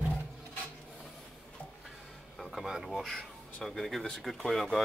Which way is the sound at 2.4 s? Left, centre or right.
Centre.